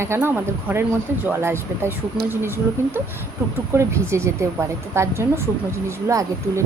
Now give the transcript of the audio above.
কেন আমাদের ঘরের মধ্যে জল আসবে, তাই শুকনো জিনিসগুলো কিন্তু টুকটুক করে ভিজে যেতেও পারে। তো তার জন্য শুকনো জিনিসগুলো আগে তুলে।